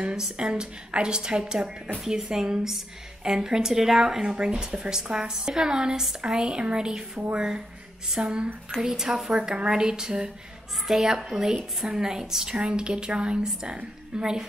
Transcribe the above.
And I just typed up a few things and printed it out, and I'll bring it to the first class. If I'm honest, I am ready for some pretty tough work. I'm ready to stay up late some nights trying to get drawings done. I'm ready.